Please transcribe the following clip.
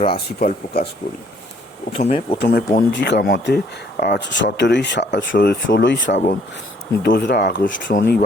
রাশিফল প্রকাশ করি। প্রথমে পঞ্জিকা মতে আজ 16ই শ্রাবণ 2রা আগস্ট শনিবার।